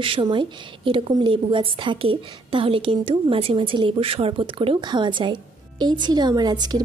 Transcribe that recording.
সময় এরকম লেবু গাছ থাকে তাহলে কিন্তু মাঝে মাঝে লেবুর শরবত করেও খাওয়া যায়। এই ছিল আমার আজকের।